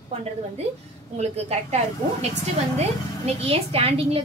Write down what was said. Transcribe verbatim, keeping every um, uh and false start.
பண்றது வந்து உங்களுக்கு கரெக்டா இருக்கும். நெக்ஸ்ட் வந்து இன்னைக்கு ஏன் ஸ்டாண்டிங்ல